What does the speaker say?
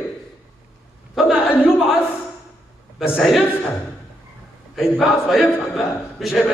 فما أن يبعث، بس هيفهم، هيتبعث وهيفهم بقى، مش هيبقى.